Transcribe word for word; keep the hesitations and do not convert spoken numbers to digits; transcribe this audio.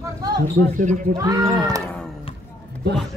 Number seven for three. Basket.